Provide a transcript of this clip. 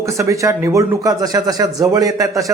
लोकसभेच्या निवडणुका जशा जशा जवळ येत आहेत तशा.